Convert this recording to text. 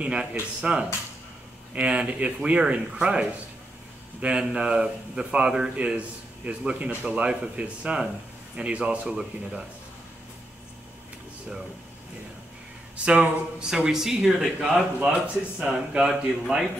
At his Son. And if we are in Christ, then the Father is looking at the life of his Son, and he's also looking at us. So, yeah. So we see here that God loves his Son, God delights.